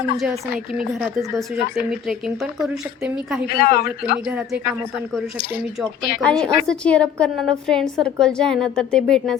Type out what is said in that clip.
म्हणजे असं नाही की मी घरातच बसू शकते, मी ट्रेकिंग पण करू शकते, मी काही पण करू शकते, मी घरातले कामं पण करू शकते, मी जॉब पण करू आणि असं चिअरअप करणारं फ्रेंड सर्कल जे आहे ना, तर ते भेटण्यास.